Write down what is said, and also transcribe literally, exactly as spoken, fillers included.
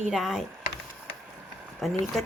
ได้ วันนี้ก็